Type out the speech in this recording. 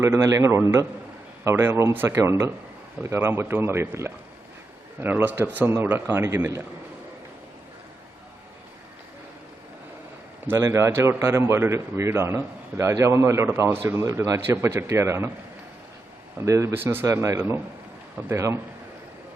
ഒരു നിലയും കൂടെ ഉണ്ട്. അവിടെ റൂംസൊക്കെ ഉണ്ട്. അത് കയറാൻ പറ്റുമോയെന്നറിയത്തില്ല. അതിനുള്ള സ്റ്റെപ്സൊന്നും ഇവിടെ കാണിക്കുന്നില്ല. എന്തായാലും രാജകൊട്ടാരം പോലൊരു വീടാണ്. രാജാവൊന്നുമല്ല ഇവിടെ താമസിച്ചിരുന്നത്, ഒരു നാച്ചിയപ്പ ചെട്ടിയാരാണ്. അദ്ദേഹം ബിസിനസ്സുകാരനായിരുന്നു. അദ്ദേഹം.